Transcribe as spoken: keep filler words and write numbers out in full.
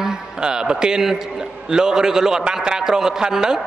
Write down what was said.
ប្រគេនលោក ឬក៏លោកអត់បានក្រាលគ្រងកឋិនហ្នឹង។